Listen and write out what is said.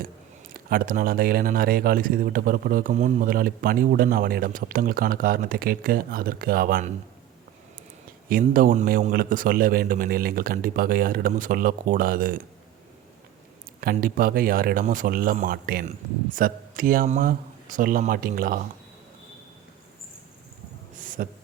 அடுத்த நாள் அந்த இளைஞன் அறையை காலி செய்துவிட்டு புறப்படுவதற்கு முன் முதலாளி பணிவுடன் அவனிடம் சப்தங்களுக்கான காரணத்தை கேட்க, அதற்கு அவன், இந்த உண்மையை உங்களுக்கு சொல்ல வேண்டுமெனில் நீங்கள் கண்டிப்பாக யாரிடமும் சொல்லக்கூடாது. கண்டிப்பாக யாரிடமும் சொல்ல மாட்டேன். சத்தியமாக சொல்ல மாட்டீங்களா?